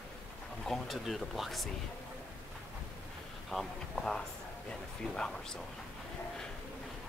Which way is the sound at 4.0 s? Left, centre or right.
Centre.